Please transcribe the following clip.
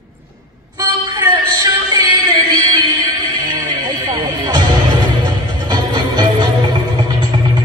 بكرة شو.